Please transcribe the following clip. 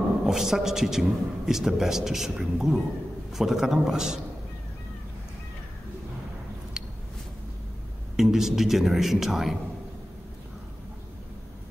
Of such teaching is the best Supreme Guru for the Kadampas. In this degeneration time,